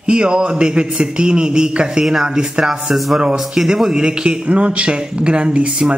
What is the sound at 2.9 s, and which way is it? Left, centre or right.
Speech, centre.